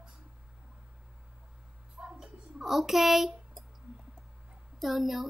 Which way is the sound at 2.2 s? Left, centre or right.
Centre.